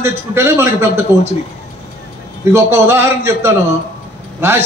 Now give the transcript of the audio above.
తెచ్చుకుంటేనే మనకి పెద్ద కౌన్సిలింగ్. మీకు ఒక్క ఉదాహరణ చెప్తాను.